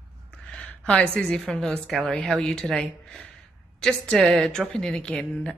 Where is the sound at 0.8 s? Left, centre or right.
Centre.